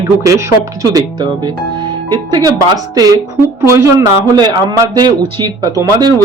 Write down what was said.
ঢুকে সবকিছু দেখতে হবে। এর থেকে বাঁচতে খুব প্রয়োজন না হলে আমাদের উচিত বা তোমাদের।